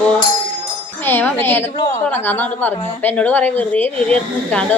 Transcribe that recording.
മേമ മേലെ തുടങ്ങാന്നാണ് പറഞ്ഞു. അപ്പൊ എന്നോട് പറയും വെറുതെ വീഡിയോ എടുത്ത് നിൽക്കാണ്ട്.